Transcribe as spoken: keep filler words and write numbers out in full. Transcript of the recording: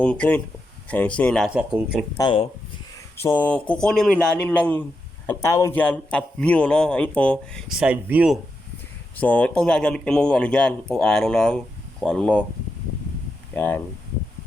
Concrete. Kasi nasa concrete tayo. So, kukunin mo yung lalim ng, ang tawag dyan, top view, no? Ito, side view. So, ito gagamitin mo ano dyan, itong araw ng kuwan mo. Yan.